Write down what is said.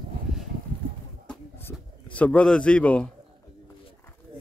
So Brother Zebo.